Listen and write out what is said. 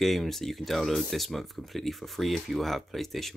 Games that you can download this month completely for free if you have PlayStation.